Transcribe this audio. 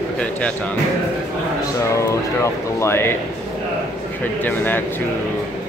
Okay, Tatung. So start off with the light. Try dimming that to